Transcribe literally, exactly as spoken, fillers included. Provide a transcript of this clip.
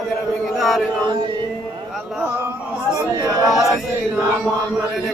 بمقدار العظيم. اللهم صل على سيدنا محمد.